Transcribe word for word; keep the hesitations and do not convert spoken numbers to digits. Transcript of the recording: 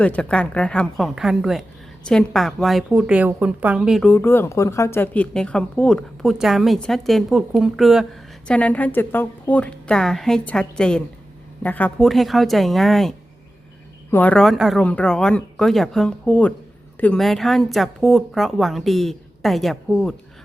กิดจากการกระทำของท่านด้วย เช่นปากไวพูดเร็ว คนฟังไม่รู้เรื่อง คนเข้าใจผิดในคำพูด พูดจาไม่ชัดเจน พูดคลุมเครือ ฉะนั้นท่านจะต้องพูดจาให้ชัดเจน นะคะ พูดให้เข้าใจง่าย หัวร้อนอารมณ์ร้อนก็อย่าเพิ่งพูด ถึงแม้ท่านจะพูดเพราะหวังดี แต่อย่าพูด